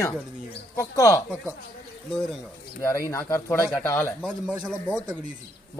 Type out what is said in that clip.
گڑوی ہے۔ پکا؟ پکا، لوہے رنگا۔ یار، ایہہ نہ کر، تھوڑا ہی گھٹا لے۔ مجھ ماشاءاللہ بہت تگڑی سی۔